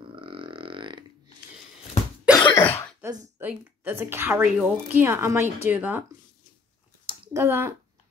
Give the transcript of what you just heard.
There's a karaoke. I might do that. Look at that.